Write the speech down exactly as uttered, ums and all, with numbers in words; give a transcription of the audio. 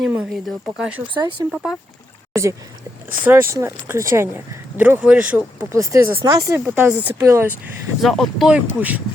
Зніму відео. Поки що все, всім па-па. Друзі, срочне включення. Друг вирішив поплисти за снастю, бо та зацепилась за отой кущ.